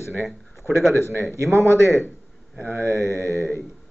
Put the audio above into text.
ね。これがですね、今まで、